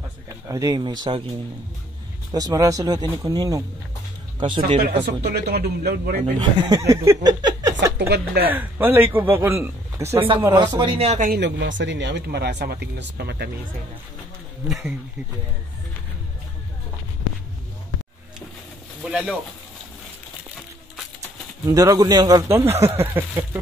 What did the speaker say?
Adi, may saging ini. Tapos marasa liwat ini kun hinog. Kaso diri pa gud. Sakto la ito nga dumlaw, waray pa ito nga duro. Sakto gad la. Malay ko ba kun kasi rin marasa. Mga sugad ini nga kahinog, mga sugad ini, amo ito marasa, matignos pa, matamis na. Yes. Bulalo. Dara gud niya ang karton.